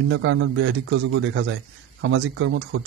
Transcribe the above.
কাৰণত ব্যয়াধিক্য যোগো দেখা যায়। সামাজিক কৰ্মত।